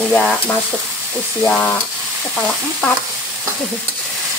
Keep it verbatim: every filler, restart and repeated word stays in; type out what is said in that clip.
Ya masuk usia kepala empat.